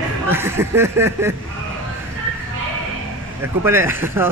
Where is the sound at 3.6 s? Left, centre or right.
Centre.